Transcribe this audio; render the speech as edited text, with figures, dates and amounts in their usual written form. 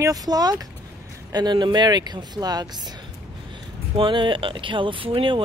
Flag and an American flags. One California,